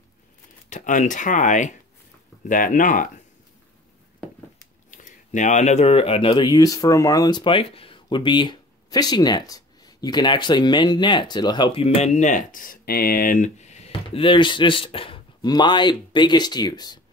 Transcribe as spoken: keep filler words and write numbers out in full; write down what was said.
to untie that knot. Now another, another use for a marlinspike would be fishing nets. You can actually mend nets. It'll help you mend nets. And there's just my biggest use.